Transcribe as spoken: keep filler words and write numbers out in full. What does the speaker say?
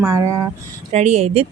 Ready అయింది.